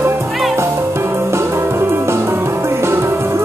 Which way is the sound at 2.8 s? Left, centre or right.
Right.